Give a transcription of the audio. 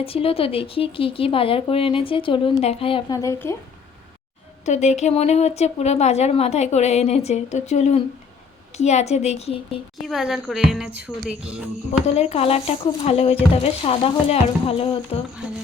ছিল তো দেখি কি কি বাজার করে এনেছে, চলুন দেখাই আপনাদেরকে। তো দেখে মনে হচ্ছে পুরো বাজার মাথায় করে এনেছে। তো চলুন কি আছে দেখি। কি বাজার করে এনেছো দেখি। বোতলের কালারটা খুব ভালো হয়েছে, তবে সাদা হলে আরো ভালো হতো।